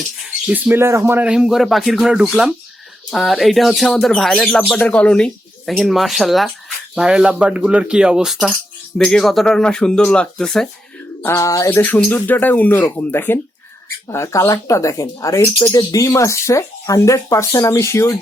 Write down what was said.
বিসমিল্লাহির রহমানির রহিম করে পাখির ঘরে ঢুকলাম। আর এইটা হচ্ছে আমাদের ভায়োলেট লাভবার্ডের কলোনি। দেখেন মাশাআল্লাহ, ভায়োলেট লাভবার্ড গুলোর কি অবস্থা, দেখে কতটা না সুন্দর লাগতেছে। এদের সৌন্দর্যটাই অন্যরকম। দেখেন কালারটা দেখেন। আর এর পেটে ডিম আসছে 100% আমি শিওর।